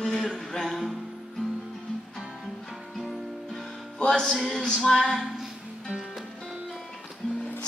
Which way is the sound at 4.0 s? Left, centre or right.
Centre.